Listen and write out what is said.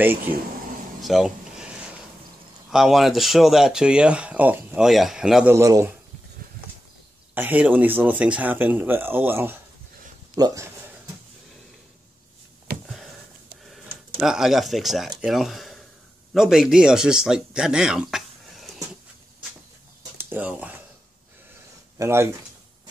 Bake You. So I wanted to show that to you. Oh yeah, another little. I hate it when these little things happen, but oh well. Look. I gotta fix that, you know. No big deal. It's just like, goddamn. You know. And I